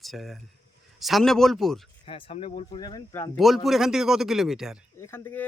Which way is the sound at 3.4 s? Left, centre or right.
Centre.